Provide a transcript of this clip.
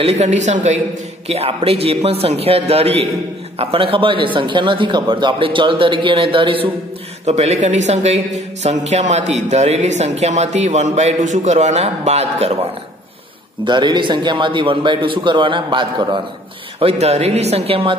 પહેલી કન્ડિશન કઈ કે આપણે જે પણ સંખ્યા ધારીએ, આપણને ખબર છે, સંખ્યા નથી ખબર, તો આપણે ચલ તરીકે એને ધારીશું. તો પહેલી કન્ડિશન કઈ? સંખ્યામાંથી, ધારેલી સંખ્યામાંથી 1/2 શું કરવાના? બાદ કરવાના. ધારેલી સંખ્યામાંથી 1/2 શું કરવાના? બાદ કરવાના. હવે ધારેલી સંખ્યામાં